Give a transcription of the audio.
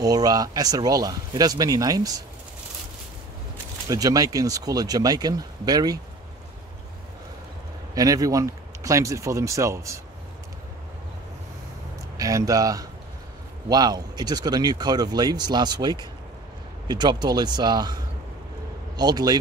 Or acerola. It has many names. The Jamaicans call it Jamaican berry, and everyone claims it for themselves. And wow, it just got a new coat of leaves last week. It dropped all its old leaves.